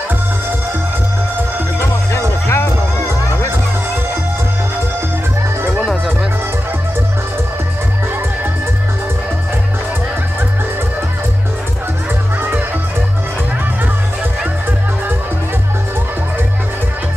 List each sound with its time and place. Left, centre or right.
1.8 s music: left
5.8 s music: centre
12.4 s music: right